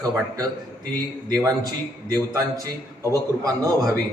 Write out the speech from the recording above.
वाटतं ती देवांची देवतांची अवकृपा न व्हावी.